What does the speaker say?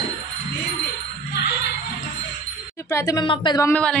ఇప్పుడైతే మేము మా పెద్ద మమ్మీ వాళ్ళ.